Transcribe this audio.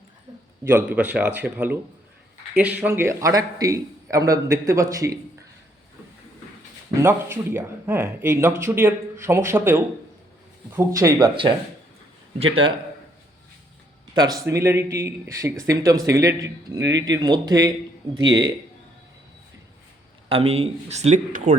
জল পিপাসা আছে ভালো। এর সঙ্গে আর একটি আমরা দেখতে পাচ্ছি নকচুরিয়া। হ্যাঁ, এই নকচুরিয়ার সমস্যাতেও ভুগছে এই বাচ্চা, যেটা তার সিমিলারিটি, সিমটম সিমিলারিটির মধ্যে দিয়ে আমি সিলেক্ট করলাম।